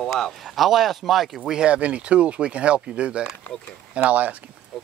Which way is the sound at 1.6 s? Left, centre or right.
Right.